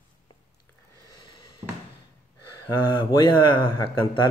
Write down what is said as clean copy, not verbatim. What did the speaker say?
Voy a cantar.